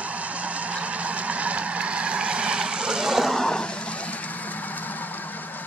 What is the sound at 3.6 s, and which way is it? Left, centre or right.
Vehicle, left.